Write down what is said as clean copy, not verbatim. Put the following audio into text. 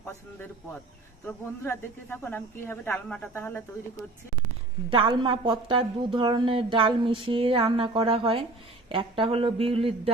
পছন্দের পদ। তো বন্ধুরা দেখতে থাকুন আমি কীভাবে ডালমাটা তাহলে তৈরি করছি। ডালমা পদটা দু ধরনের ডাল মিশিয়ে রান্না করা হয়। একটা হলো বিউলির।